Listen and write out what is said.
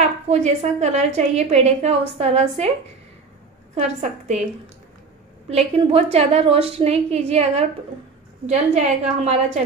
आपको जैसा कलर चाहिए पेड़े का उस तरह से कर सकते हैं, लेकिन बहुत ज़्यादा रोस्ट नहीं कीजिए, अगर जल जाएगा हमारा।